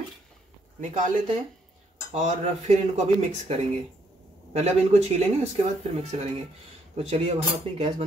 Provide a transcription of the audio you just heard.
निकाल लेते हैं और फिर इनको अभी मिक्स करेंगे। पहले अब इनको छीलेंगे, उसके बाद फिर मिक्स करेंगे। तो चलिए अब हम अपनी गैस बंद।